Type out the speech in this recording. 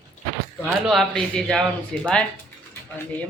તો હાલો, આપણે તે જવાનું છે બહાર અને.